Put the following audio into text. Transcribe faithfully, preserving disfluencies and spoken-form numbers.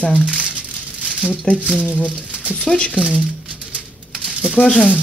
Вот такими вот кусочками. Баклажан.